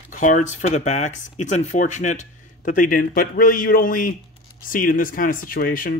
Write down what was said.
cards for the backs. It's unfortunate that they didn't, but really you'd only see it in this kind of situation.